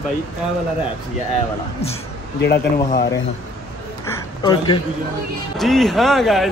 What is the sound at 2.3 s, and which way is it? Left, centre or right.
Speech, left.